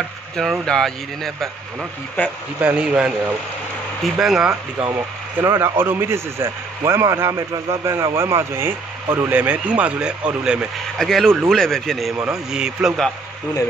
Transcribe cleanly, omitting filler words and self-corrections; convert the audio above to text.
ကျွန်တော်တို့ဒါရေတင်တဲ့ပန့်ပေါ့နော်ဒီပန့်လေး run နေတာပေါ့။ဒီပန့်ကဒီကောင်ပေါ့။ကျွန်တော်တို့ဒါ automatic system 1မှာထားမယ်။ Transfer pump က1မှာဆိုရင် auto လဲမယ်2မှာဆိုလဲ auto လဲမယ်။အကယ်လို့ low level ဖြစ်နေရင်ပေါ့နော်ရေ float က low level။